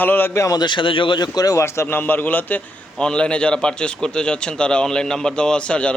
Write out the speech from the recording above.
ভালো লাগবে আমাদের সাথে যোগাযোগ করে হোয়াটসঅ্যাপ নাম্বারগুলোতে। অনলাইনে যারা পারচেস করতে যাচ্ছেন তারা অনলাইন নাম্বার দেওয়া আছে, আর যারা